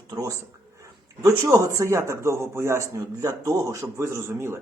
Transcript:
Тросик. До чого це я так довго пояснюю? Для того, щоб ви зрозуміли.